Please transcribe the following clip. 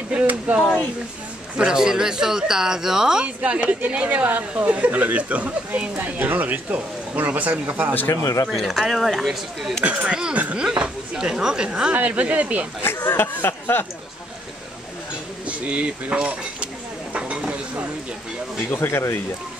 Truco. Pero si lo he soltado. Cisco, que lo tiene ahí debajo. No lo he visto. Venga ya. Yo no lo he visto. Bueno, lo que pasa es que mi gafa. Es que es muy rápido. Ahora. Que no, que no. A ver, ponte de pie. Sí, pero como yo soy muy viejo, ya no. Y coge carrerilla.